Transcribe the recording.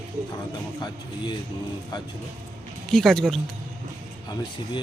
থানাতে আমার কাজ ছিল। কি কাজ করেন? আমি সিবিআই।